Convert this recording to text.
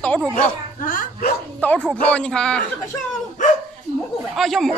到处跑，到处跑，你看。这个小母狗呗。啊，小母。